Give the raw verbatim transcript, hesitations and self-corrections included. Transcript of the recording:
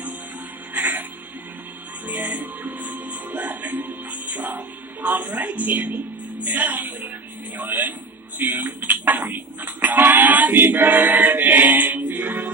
Ten, eleven, twelve. All right, Jenny. So, One, two, three. Happy birthday to